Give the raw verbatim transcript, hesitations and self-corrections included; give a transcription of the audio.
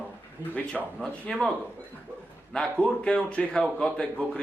Wyciągnąć nie mogą. Na kurkę czyhał kotek w ukryciu.